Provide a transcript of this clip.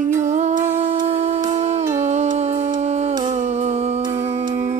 Senhor.